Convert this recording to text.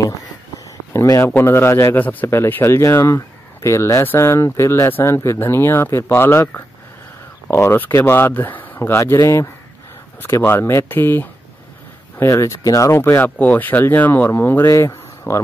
इनमें आपको नज़र आ जाएगा सबसे पहले शलजम, फिर लहसुन, फिर लहसुन, फिर धनिया, फिर पालक, और उसके बाद गाजरें, उसके बाद मेथी, फिर किनारों पे आपको शलजम और मूंगरे। और।